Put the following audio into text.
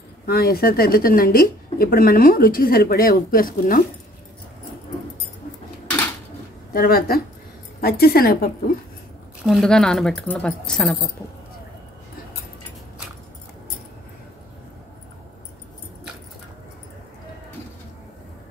ఎసరు తెల్లుతుందండి. ఇప్పుడు మనము రుచికి సరిపడే ఉప్పు వేసుకుందాం. తర్వాత పచ్చిశనగపప్పు, ముందుగా నానబెట్టుకున్న పచ్చిశనగపప్పు.